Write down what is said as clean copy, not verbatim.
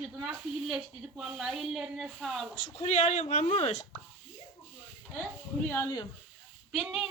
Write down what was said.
Nasıl iyileştirdik vallahi, ellerine sağlık. Şu kuruyu alıyorum Kamış. He? Kuruyu alıyorum. Ben ne?